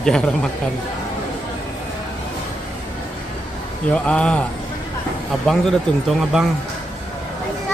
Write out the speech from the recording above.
Jarang makan. Yo ah, abang sudah tuntung abang.